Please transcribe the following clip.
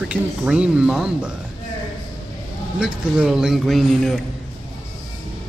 Freaking green mamba. Look at the little linguine noodle.